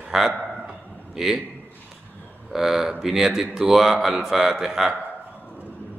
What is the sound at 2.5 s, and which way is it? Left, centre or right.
Speech, centre.